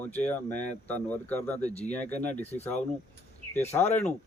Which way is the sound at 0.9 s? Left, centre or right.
Centre.